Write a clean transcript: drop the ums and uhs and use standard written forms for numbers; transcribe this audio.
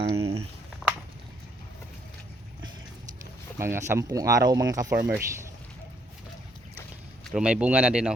Mga 10 araw mga ka-farmers. Pero may bunga na din oh.